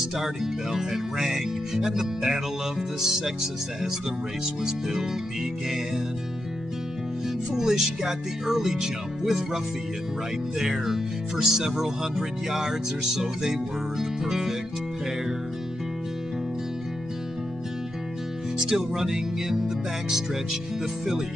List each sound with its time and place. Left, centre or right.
0.2 s speech: centre
4.6 s speech: centre
7.5 s speech: centre
10.6 s speech: centre
18.7 s speech: centre